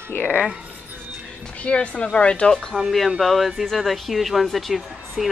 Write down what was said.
Here are some of our adult Colombian boas. These are the huge ones that you've seen.